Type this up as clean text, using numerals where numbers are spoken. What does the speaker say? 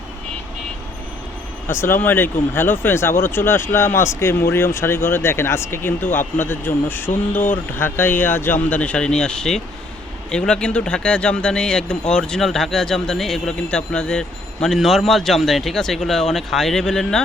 আসসালামু আলাইকুম, hello friends, আবারও চলে আসলাম আজকে মরিয়ম শাড়ি ঘরে। দেখেন আজকে কিন্তু আপনাদের জন্য সুন্দর ঢাকাইয়া জামদানি শাড়ি নিয়ে আসছি। এগুলো কিন্তু ঢাকাইয়া জামদানি, একদম অরিজিনাল ঢাকাইয়া জামদানি। এগুলো কিন্তু আপনাদের মানে নর্মাল জামদানি, ঠিক আছে? এগুলো অনেক হাই লেভেলের না।